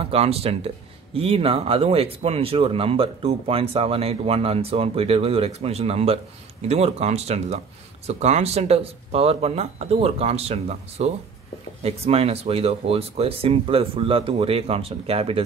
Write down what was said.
Constant. ஈனா அதுவும் exponential ஒரு number, 2.781 and so போயிட்டே இருக்கும். இது ஒரு எக்ஸ்போனென்ஷியல் நம்பர், இதுவும் ஒரு கான்ஸ்டன்ட் தான். ஸோ கான்ஸ்டன்ட்டை பவர் பண்ணால் அதுவும் ஒரு கான்ஸ்டன்ட் தான். So x minus y the whole square, சிம்பிளாக அது ஃபுல்லாத்துக்கும் ஒரே கான்ஸ்டன்ட், கேபிட்டல்.